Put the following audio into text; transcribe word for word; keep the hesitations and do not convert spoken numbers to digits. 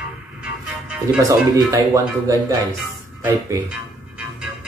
Jadi pas aku di Taiwan tuh kan guys, Taipei.